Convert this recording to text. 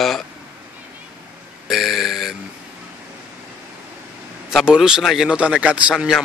Θα μπορούσε να γινόταν κάτι σαν μια